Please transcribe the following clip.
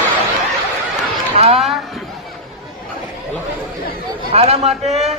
આના માટે.